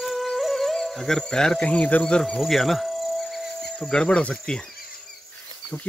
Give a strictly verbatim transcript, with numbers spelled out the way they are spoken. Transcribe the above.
अगर पैर कहीं इधर उधर हो गया ना तो गड़बड़ हो सकती है, क्योंकि।